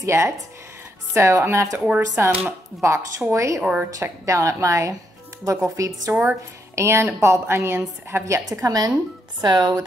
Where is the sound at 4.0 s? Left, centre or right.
Right.